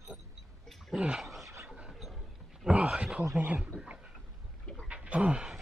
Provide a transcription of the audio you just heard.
Oh, he pulled me in. Oh.